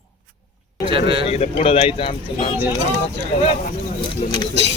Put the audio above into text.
पुढं जायचं आमचं.